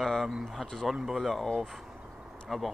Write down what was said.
Hatte Sonnenbrille auf, aber